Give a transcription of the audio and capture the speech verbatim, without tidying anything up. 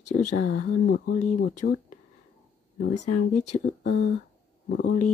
Chữ R hơn một ô ly một chút. Nối sang viết chữ ơ một ô ly.